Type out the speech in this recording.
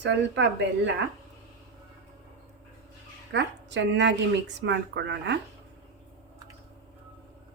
ಸ್ವಲ್ಪ ಬೆಲ್ಲ ಚೆನ್ನಾಗಿ ಮಿಕ್ಸ್ ಮಾಡ್ಕೊಳ್ಳೋಣ.